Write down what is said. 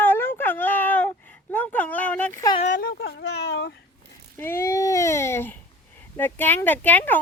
รูปของเรารูปของเรานะคะรูปของเรา นี่ the gang the gang ของ